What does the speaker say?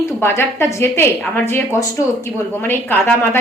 কিন্তু বাজারটা যেতে আমার যে কষ্ট কি বলবো, মানে এই কাদা মাদা।